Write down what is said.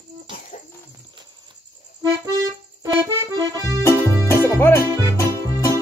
Eso, compadre.